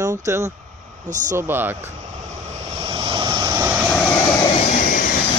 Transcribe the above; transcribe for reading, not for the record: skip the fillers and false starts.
Ten osobák.